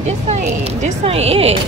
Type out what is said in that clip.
This ain't it.